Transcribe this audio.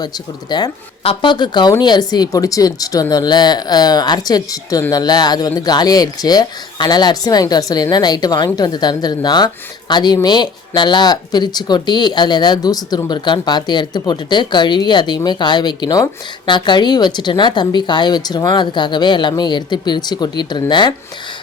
வச்சு கொடுத்துட்டேன். அப்பாவுக்கு கவுனி அரிசி பொடிச்சு வச்சுட்டு வந்தோம்ல, அரைச்சி வச்சுட்டு வந்தோம்ல, அது வந்து காலியாயிடுச்சு. அதனால் அரிசி வாங்கிட்டு வர சொல்லியிருந்தேன். நைட்டு வாங்கிட்டு வந்து தந்திருந்தான். அதையுமே நல்லா பிரித்து கொட்டி அதில் ஏதாவது தூசு துரும்பு இருக்கான்னு பார்த்து எடுத்து போட்டுட்டு கழுவி அதையுமே காய வைக்கணும். நான் கழுவி வச்சுட்டேன்னா தம்பி காய வச்சுருவான். அதுக்காகவே எல்லாமே எடுத்து பிரித்து கொட்டிகிட்டு இருந்தேன்.